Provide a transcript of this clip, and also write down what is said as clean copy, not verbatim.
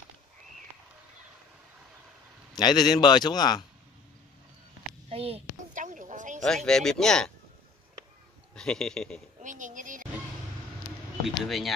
Nhảy từ trên bờ xuống à? Rồi, về bịp nha. Bịp rồi về nhà.